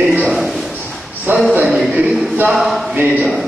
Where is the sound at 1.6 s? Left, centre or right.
Centre.